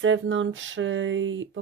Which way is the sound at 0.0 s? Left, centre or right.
Right.